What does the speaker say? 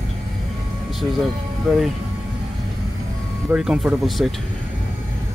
This is a very, very comfortable seat.